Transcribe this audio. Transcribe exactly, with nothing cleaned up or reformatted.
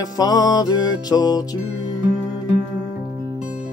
Father taught her.